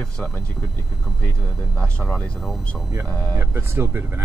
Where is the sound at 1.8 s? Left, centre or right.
Centre.